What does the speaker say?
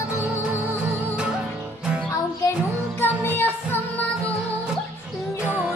Aunque nunca me has amado, yo.